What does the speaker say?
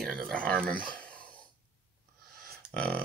Here, another Harmon.